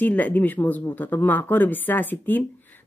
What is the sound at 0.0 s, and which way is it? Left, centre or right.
Speech, left.